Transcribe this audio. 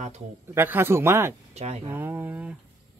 ถูก ราคาถูกมาก ใช่ครับ อ๋อ